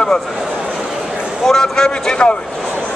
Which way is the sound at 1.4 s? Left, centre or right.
Centre.